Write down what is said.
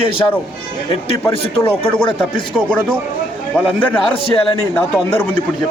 చేశారో ఎట్టి పరిస్థితుల్లో ఒక్కడు కూడా తప్పించుకోకూడదు, వాళ్ళందరినీ అరెస్ట్ చేయాలని నాతో అందరి ముందు ఇప్పుడు.